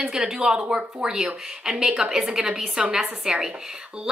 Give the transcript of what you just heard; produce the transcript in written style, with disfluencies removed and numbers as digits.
Gonna do all the work for you and makeup isn't gonna be so necessary.